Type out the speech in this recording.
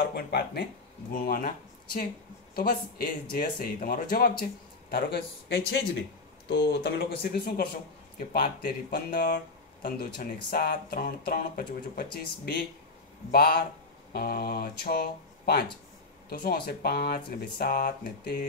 12.5ને ગુણવાના છે. તો બસ એ જે હશે એ તમારો જવાબ છે. ધારો કે કંઈ છે જ નહીં, તો તમે લોકો સીધું શું કરશો કે 5 તેરી 15, 3 દુ 6 ને 1 7, 3 3, 25 25 25, 2 12, 6 5. તો શું આવશે? 5 ને 2 7 ને 13.